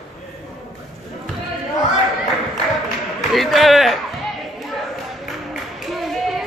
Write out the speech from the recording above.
He did it!